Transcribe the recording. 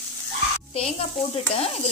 தேங்காய் போட்டுட்டேன்.